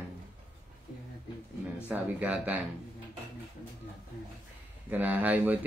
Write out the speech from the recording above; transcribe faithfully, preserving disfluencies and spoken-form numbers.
សវិកាតាំងកណាហើយមួយ។